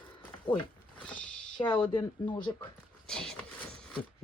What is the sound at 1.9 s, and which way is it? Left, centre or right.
Speech, centre.